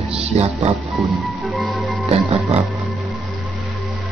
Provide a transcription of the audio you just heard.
Siapapun dan apapun.